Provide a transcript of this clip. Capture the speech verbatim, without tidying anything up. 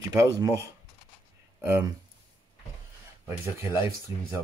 Die Pause mache. Ähm, weil das ja kein Livestream ist, ja.